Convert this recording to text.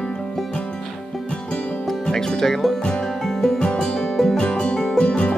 Thanks for taking a look.